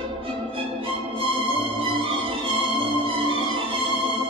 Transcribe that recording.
(no speech)